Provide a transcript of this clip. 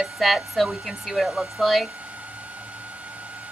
Set so we can see what it looks like.